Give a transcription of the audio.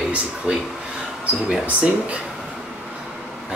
Basically. So here we have a sink.